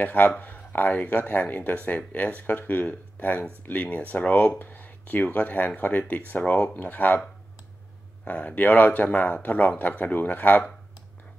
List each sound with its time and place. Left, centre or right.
0.0 s speech: left
8.3 s speech: left